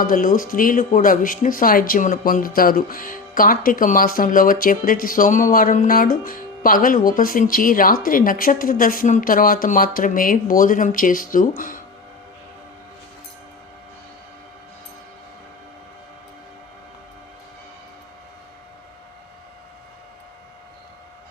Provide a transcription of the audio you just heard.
స్త్రీలు కూడా విష్ణు సాయుధ్యమును పొందుతారు. కార్తీక మాసంలో వచ్చే ప్రతి సోమవారం నాడు పగలు ఉపసించి రాత్రి నక్షత్ర దర్శనం తర్వాత మాత్రమే భోజనం చేస్తూ.